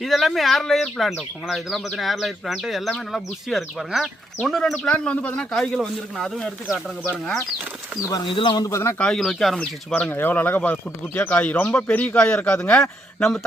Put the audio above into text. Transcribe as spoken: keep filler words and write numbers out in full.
இது எல்லாமே ஏர் layer plant ஓகேங்களா. இதெல்லாம் பார்த்தீங்கன்னா ஏர் லேயர் பிளான்ட் எல்லாமே நல்லா புஷியாக இருக்குது பாருங்க. ஒன்று ரெண்டு பிளான்ட்ல வந்து பார்த்தீங்கன்னா காய்கள் வந்திருக்கு. நான் அதுவும் எடுத்து காட்டுறேங்க பாருங்க. இங்கே பாருங்க, இதெல்லாம் வந்து பார்த்தீங்கன்னா காய்கள் வைக்க ஆரம்பிச்சிச்சு பாருங்க. எவ்வளோ அழகாக பாருங்க, குட்டி குட்டியாக காய். ரொம்ப பெரிய காயாக இருக்காதுங்க. நம்ம.